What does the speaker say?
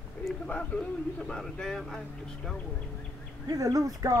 You talking about you talking about a damn active storm. He's a loose guard.